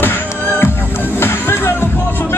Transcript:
Big round of applause for